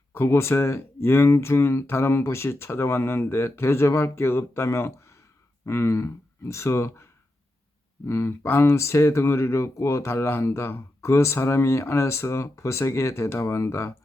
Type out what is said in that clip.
그곳에 여행 중인 다른 벗이 찾아왔는데 대접할 게 없다며 빵 세 덩어리를 구워 달라 한다. 그 사람이 안에서 벗에게 대답한다.